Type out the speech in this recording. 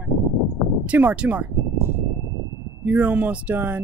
Two more, two more. You're almost done.